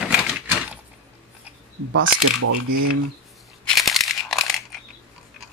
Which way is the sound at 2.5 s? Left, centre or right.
Right.